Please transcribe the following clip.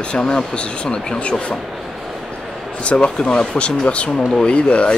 Fermer un processus en appuyant sur fin. Il faut savoir que dans la prochaine version d'Android,